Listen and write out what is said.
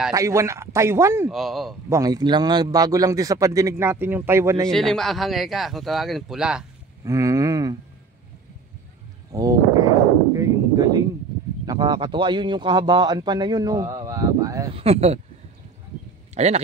Taiwan, Taiwan? Oo. Bang, lang, bago lang din sa pandinig natin yung Taiwan na yun. Yung siling maanghang eh ka, kung tawagin, pula. Okay. Yung galing. Nakakatuwa. Ayun yung kahabaan pa na yun, no. Oo, mahaba eh. Ayan,